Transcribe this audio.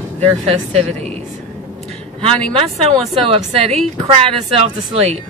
their festivities. Honey, my son was so upset, he cried himself to sleep.